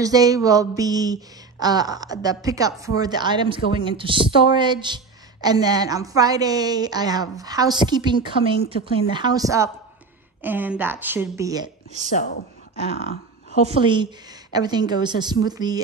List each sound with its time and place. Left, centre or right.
0.0 s speech: centre
12.9 s a sound: left
13.7 s speech: centre